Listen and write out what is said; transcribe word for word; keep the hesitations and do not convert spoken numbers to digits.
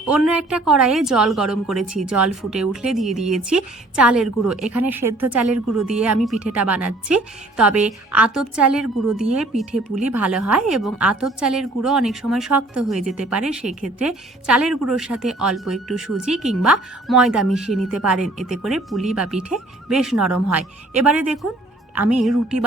অন্য একটা কড়াইয়ে জল গরম করেছি। জল ফুটে উঠলে দিয়ে দিয়েছি চালের গুঁড়ো। এখানে সেদ্ধ চালের গুঁড়ো দিয়ে আমি পিঠেটা বানাচ্ছি, তবে আতপ চালের গুঁড়ো দিয়ে পিঠে পুলি ভালো হয় এবং আতপ চালের গুঁড়ো অনেক সময় শক্ত হয়ে যেতে পারে, সেক্ষেত্রে চালের গুঁড়োর সাথে অল্প একটু সুজি কিংবা ময়দা মিশিয়ে নিতে পারেন, এতে করে পুলি বা পিঠে বেশ নরম হয়। এবারে দেখুন আমি রুটি।